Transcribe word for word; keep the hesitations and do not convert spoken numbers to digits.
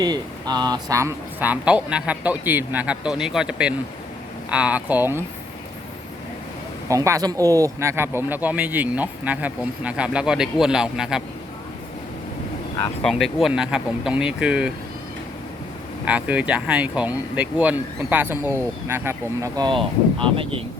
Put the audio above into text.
อ่าสามสามโต๊ะนะครับ โต๊ะจีนนะครับ โต๊ะนี้ก็จะเป็น อ่าของ ของป้าส้มโอนะครับ ผมแล้วก็แม่หญิงเนาะนะครับ ผมนะครับ แล้วก็เด็กอ้วนเรานะครับ อ่าของเด็กอ้วนนะครับ ผมตรงนี้คือ อ่าคือจะให้ของเด็กอ้วนคุณป้าส้มโอนะครับ ผมแล้วก็อ่าแม่หญิง